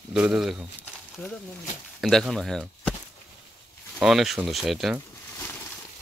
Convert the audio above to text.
ধরে ধরে দেখো, দেখো না, হ্যাঁ অনেক সুন্দর শাড়িটা।